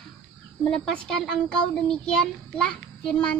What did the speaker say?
Melepaskan engkau, demikianlah firman.